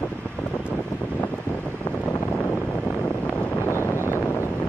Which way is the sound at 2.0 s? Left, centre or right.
Left.